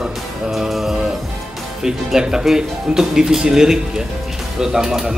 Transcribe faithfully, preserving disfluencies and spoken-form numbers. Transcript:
uh, Fade to Black, tapi untuk divisi lirik ya terutama karena.